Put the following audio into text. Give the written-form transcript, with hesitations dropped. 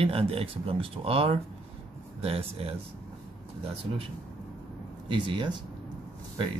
And x belongs to R. This is the solution. Easy, yes? Very easy.